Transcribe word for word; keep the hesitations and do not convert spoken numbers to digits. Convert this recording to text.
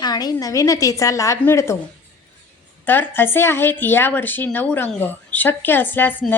आणि नवीनतेचा लाभ मिळतो. तर असे आहेत यावर्षी नऊ रंग. शक्य असल्यास.